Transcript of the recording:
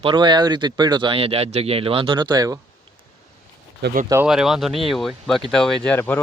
પરવાય આવી રીતે જ પડ્યો હતો અહીંયા જ, આ જ જગ્યાએ, એટલે વાંધો નહોતો આવ્યો. લગભગ તો સવારે વાંધો નહીં આવ્યો હોય, બાકી તો હવે જ્યારે ભરવા.